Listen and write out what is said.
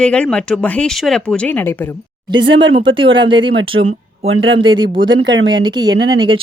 மற்றும் மகேஸ்வர பூஜை நடைபெறும். டிசம்பர் 31ஆம் தேதி மற்றும் 1ஆம் தேதி புதன்கிழமை அன்னைக்கு என்னென்ன நிகழ்ச்சி?